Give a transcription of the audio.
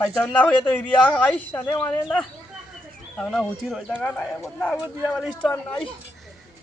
খাইতাম না হইয়া তো এরিয়া খাই, জানে মানে না। আমরা হুতির ওই জায়গা নাই, এখন না, দিয়া বালিশ তো আর নাই।